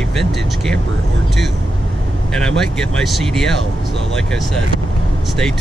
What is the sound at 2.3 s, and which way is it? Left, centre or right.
Speech, centre.